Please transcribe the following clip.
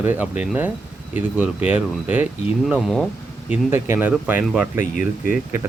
அப்படின்னு இதுக்கு ஒரு பேர் உண்டு. இன்னமும் இந்த கிணறு பயன்பாட்டில் இருக்குது.